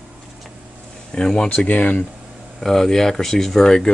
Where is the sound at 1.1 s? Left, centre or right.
Centre.